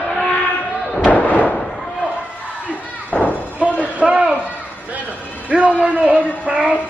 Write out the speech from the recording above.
100 pounds. He don't weigh no 100 pounds.